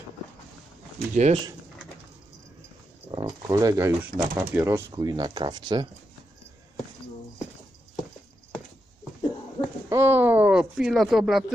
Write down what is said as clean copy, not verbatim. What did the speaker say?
Idziesz? O, kolega już na papierosku i na kawce. O, pilot.